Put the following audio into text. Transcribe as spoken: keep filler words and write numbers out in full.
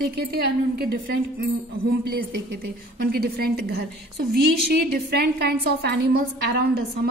देखे थे और उनके different home place देखे थे, उनके डिफरेंट घर। So we see different kinds of animals around us. हम।